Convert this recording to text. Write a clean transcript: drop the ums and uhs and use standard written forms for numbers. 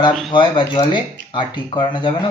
হয় বা জ্বলে আর ঠিক করানো যাবে না।